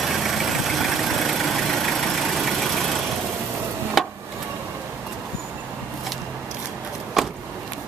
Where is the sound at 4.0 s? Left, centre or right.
Centre.